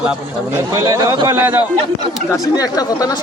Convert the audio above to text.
Koilai dao, koilai dao. Jasini ekta kotha na.